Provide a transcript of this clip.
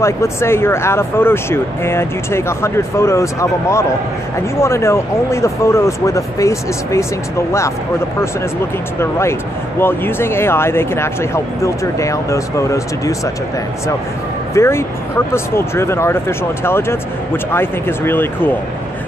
Like, let's say you're at a photo shoot and you take 100 photos of a model and you want to know only the photos where the face is facing to the left or the person is looking to the right. Well, using AI, they can actually help filter down those photos to do such a thing. So very purposeful driven artificial intelligence, which I think is really cool.